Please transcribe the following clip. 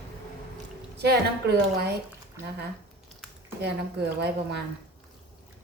แช่น้ำเกลือไว้นะคะ แช่น้ำเกลือไว้ประมาณ